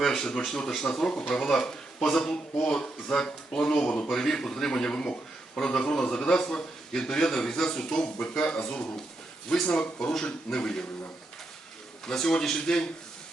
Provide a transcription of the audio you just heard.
1.04.16 року провела позаплановану перевірку дотримання вимог природоохоронного законодавства генпідрядну організацію ТОВ БК «Азур Груп». Висновок: порушень не виявлено. На сьогоднішній день.